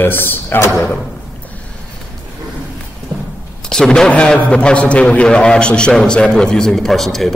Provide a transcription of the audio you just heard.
This algorithm. So we don't have the parsing table here. I'll actually show an example of using the parsing table.